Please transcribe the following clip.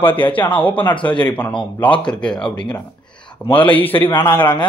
காப்பாற்றியாச்சு, ஆனால் open heart surgery பண்ணணும், black இருக்குது அப்படிங்கிறாங்க. முதல்ல ஈஸ்வரி வேணாங்கிறாங்க.